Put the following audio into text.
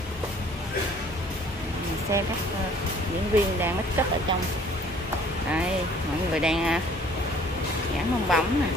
Mình xem các diễn viên đang make up ở trong. Đây, mọi người đang gắn bong bóng nè.